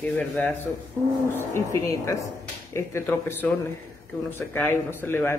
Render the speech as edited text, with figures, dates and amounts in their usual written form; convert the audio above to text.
Que de verdad son infinitas, tropezones, que uno se cae, uno se levanta.